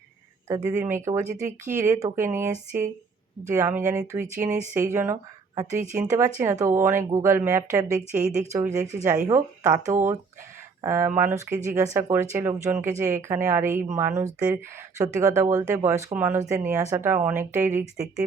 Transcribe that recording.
তা দিদির মেয়েকে বলছি, তুই কী রে, তোকে নিয়ে এসেছি যে আমি জানি তুই চিনিস সেই জন্য, আর তুই চিনতে পারছিস না। তো ও অনেক Google map tap দেখছে, এই দেখছে ওই দেখছে, যাই হোক তাতেও ও মানুষকে জিজ্ঞাসা করেছে, লোকজনকে, যে এখানে আর এই মানুষদের সত্যি কথা বলতে বয়স্ক মানুষদের নিয়ে আসাটা অনেকটাই রিস্ক দেখতেই।